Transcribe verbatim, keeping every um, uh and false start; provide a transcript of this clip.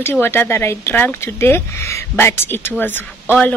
Water that I drank today, but it was all.